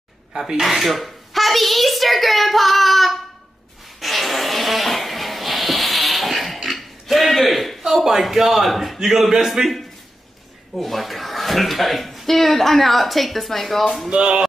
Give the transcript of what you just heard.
Happy Easter. Happy Easter, Grandpa! Same to you. Oh my God. You gonna miss me? Oh my God. Okay. Dude, I'm out. Take this, Michael. No.